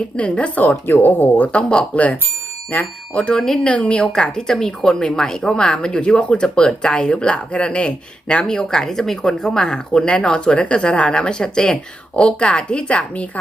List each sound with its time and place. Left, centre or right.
0.3 s speech: left
0.6 s speech: left
1.5 s speech: left
3.4 s a woman's voice: centre
3.7 s a woman's voice: left